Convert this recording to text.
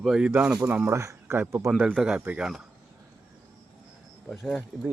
അപ്പോൾ ഇതാണിപ്പോൾ നമ്മുടെ കയ്പപ്പന്തലത്തെ കയ്പ്പയ്ക്കാണ്ട്. പക്ഷേ ഇത്